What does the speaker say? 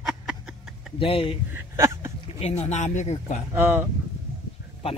Day, inunami ko ka. Oh.